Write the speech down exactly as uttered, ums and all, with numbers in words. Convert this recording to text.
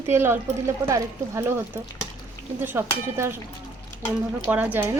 তেল অল্প দিলে পরে আরেকটু ভালো হতো, কিন্তু সব কিছু তো আর এরমভাবে করা যায় না।